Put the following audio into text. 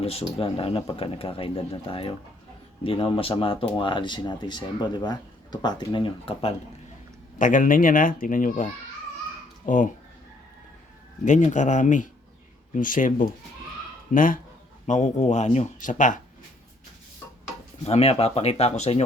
Kalusugan, lalo na pagka nagkakaedad na tayo. Hindi naman masama ito kung aalisin natin yung sebo, di ba? Ito pa, tingnan nyo, kapal. Tagal na niyan ha, tingnan nyo pa. Oh, ganyan karami yung sebo na makukuha nyo. Isa pa. Mamaya papakita ko sa inyo.